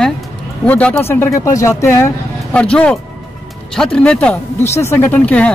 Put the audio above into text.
वो data centre के पास जाते हैं और जो छात्र नेता दूसरे संगठन के हैं।